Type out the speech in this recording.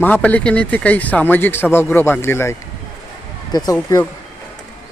महापालिकेने ते काही सामाजिक सभागृह बांधलेलं आहे, त्याचा उपयोग.